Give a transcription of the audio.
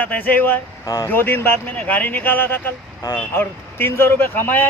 ऐसे ही हुआ है। हाँ। 2 दिन बाद मैंने गाड़ी निकाला था कल। हाँ। और 300 रुपये कमाया।